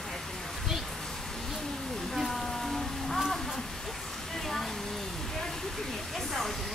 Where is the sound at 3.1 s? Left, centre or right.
Centre.